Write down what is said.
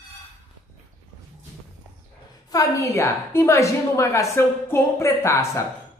Família, imagina uma ração completaça.